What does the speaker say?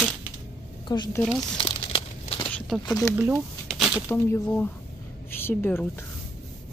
Каждый раз что-то полюблю, а потом его все берут.